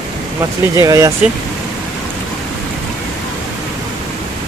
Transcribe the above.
मछली जगह यहाँ से।